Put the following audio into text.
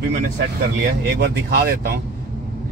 भी मैंने सेट कर लिया है, एक बार दिखा देता हूँ।